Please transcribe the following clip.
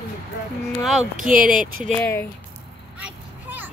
I'll get it today. I can't.